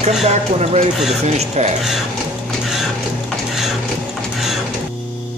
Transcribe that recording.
Come back when I'm ready for the finished pad.